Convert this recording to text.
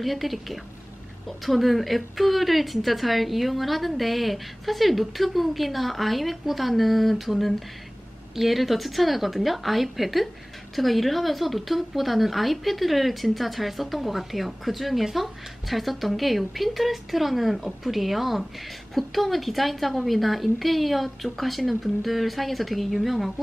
해드릴게요. 저는 애플을 진짜 잘 이용을 하는데 사실 노트북이나 아이맥보다는 저는 얘를 더 추천하거든요. 아이패드? 제가 일을 하면서 노트북보다는 아이패드를 진짜 잘 썼던 것 같아요. 그 중에서 잘 썼던 게 이 핀터레스트라는 어플이에요. 보통은 디자인 작업이나 인테리어 쪽 하시는 분들 사이에서 되게 유명하고.